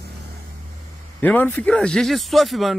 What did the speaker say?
Yena pvanu fikira jeje swafi pvanu.